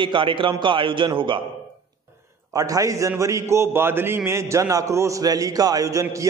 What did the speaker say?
कार्यक्रम का आयोजन होगा। 28 जनवरी को बादली में जन आक्रोश रैली का आयोजन किया।